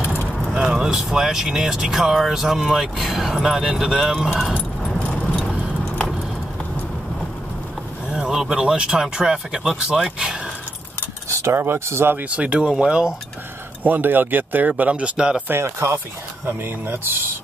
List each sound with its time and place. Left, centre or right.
0.0 s keys jangling: left
0.4 s speech: centre
4.9 s keys jangling: left
8.3 s speech: centre
11.2 s a sound: right
11.5 s speech: right
12.2 s speech: right
13.8 s speech: right
15.4 s speech: right
16.4 s speech: right